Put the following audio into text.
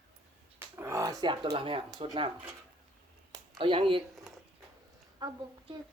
แซ่บตัวละแม่สดน้ำเอาอย่างอีก เอาบุกพริก